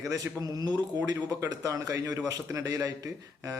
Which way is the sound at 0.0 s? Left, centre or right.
Right.